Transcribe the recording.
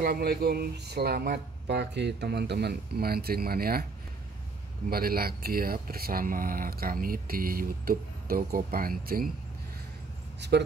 Assalamualaikum, selamat pagi teman-teman mancing mania. Kembali lagi ya bersama kami di YouTube Toko Pancing. Seperti